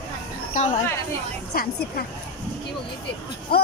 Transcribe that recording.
930ค่ะ กี้บอก20